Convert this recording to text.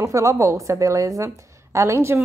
Pela bolsa, beleza? Além de